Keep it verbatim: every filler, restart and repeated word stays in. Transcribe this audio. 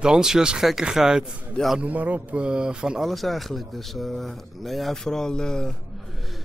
Dansjes, gekkigheid. Ja, noem maar op. Uh, van alles eigenlijk. Dus uh, nee, ja, vooral uh,